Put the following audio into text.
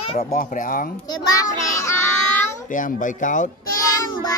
របស់ព្រះអង្គ របស់ព្រះអង្គ ទាំង8កោដ ទាំង